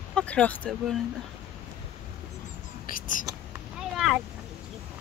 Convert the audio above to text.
აქ რა ხდება ნეტა? აქეთ. აი რა.